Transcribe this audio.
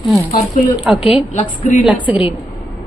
Purple, Lux green. Lux green.